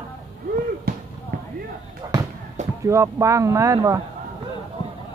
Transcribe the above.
ជាប់បាំងណែនបាទ។